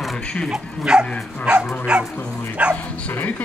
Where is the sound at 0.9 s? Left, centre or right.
Centre.